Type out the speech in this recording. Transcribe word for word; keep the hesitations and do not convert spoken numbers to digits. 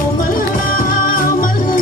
మల్లా.